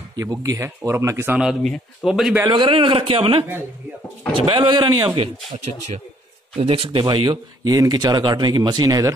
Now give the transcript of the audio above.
ये बुग्गी है और अपना किसान आदमी है। तो बाबा जी बैल वगैरह नहीं रख रखे आपने? अच्छा, बैल वगैरह नहीं आपके? अच्छा, तो देख सकते हैं भाइयों, ये इनकी चारा काटने की मशीन है इधर।